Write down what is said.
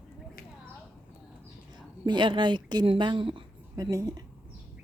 มีอะไรกินบ้างวันนี้